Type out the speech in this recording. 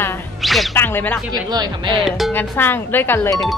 เก็บตังค์เลยไหมล่ะ เก็บเลยค่ะแม่ เอองั้นสร้างด้วยกันเลยเดี๋ยว